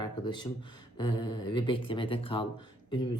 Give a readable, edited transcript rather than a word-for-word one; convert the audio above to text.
Arkadaşım ve beklemede kal. Önümüz.